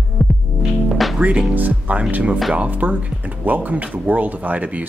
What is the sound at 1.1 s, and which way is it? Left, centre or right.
Music, right.